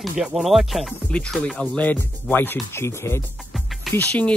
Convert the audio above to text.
Can get one, I can. Literally a lead weighted jighead. Fishing